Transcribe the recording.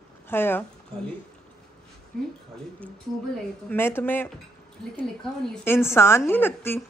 हया। खाली खाली। मैं तुम्हें लेकिन लिखा हुआ नहीं है। इंसान नहीं लगती।